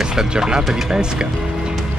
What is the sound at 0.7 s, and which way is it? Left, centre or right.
Speech, centre.